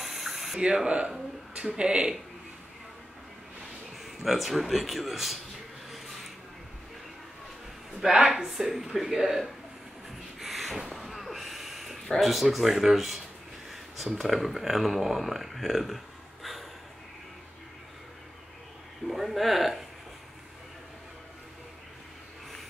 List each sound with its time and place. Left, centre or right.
0.0 s a sound: centre
0.8 s speech: centre
4.0 s speech: centre
5.9 s rub: centre
8.0 s speech: centre
10.4 s a sound: centre
13.7 s speech: centre
19.0 s speech: centre